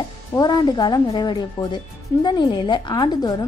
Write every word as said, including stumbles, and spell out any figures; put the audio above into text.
ஓராண்டு காலம் நிறைவடைய போகுது. இந்த நிலையில ஆண்டுதோறும்.